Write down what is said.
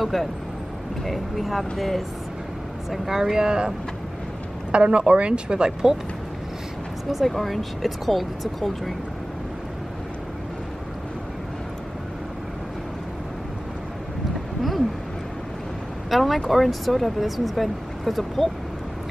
Good. Okay, we have this Sangaria, I don't know, orange with like pulp. It smells like orange. It's cold. It's a cold drink. I don't like orange soda, but this one's good because of pulp.